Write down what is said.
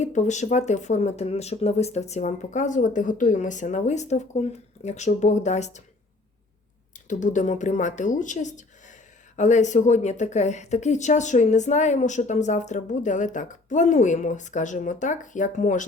Повишивати, оформити, щоб на виставці вам показувати. Готуємося на виставку. Якщо Бог дасть, то будемо приймати участь. Але сьогодні такий час, що і не знаємо, що там завтра буде, але так, плануємо, скажімо так, як можна.